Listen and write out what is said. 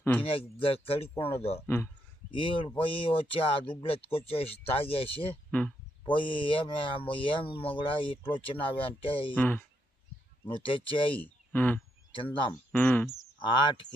తినే కడికి ఉండదు. ఈడు పోయి వచ్చి ఆ దుడ్లు ఎత్తుకొచ్చేసి తాగేసి పోయి ఏమి ఏమి మొగుడా ఇట్లా వచ్చినావి అంటే, నువ్వు తెచ్చేయి తిందాం. ఆటికి.